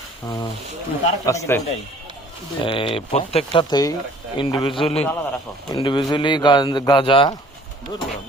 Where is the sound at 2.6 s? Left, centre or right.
Centre.